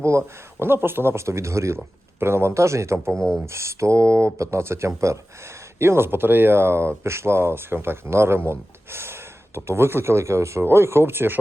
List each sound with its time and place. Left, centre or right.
0.0 s speech: right
3.2 s speech: centre
3.4 s speech: right